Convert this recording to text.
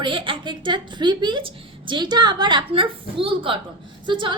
এক একটা three piece, যেটা আবার আপনার ফুল কটন। সো চল।